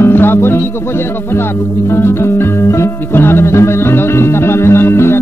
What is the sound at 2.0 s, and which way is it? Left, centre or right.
Music, left.